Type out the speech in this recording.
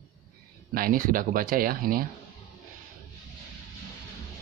Nah, ini sudah kebaca ya ini ya.